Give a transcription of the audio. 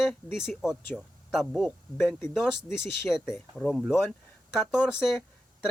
18, Tabuk 22-17, Romblon 14.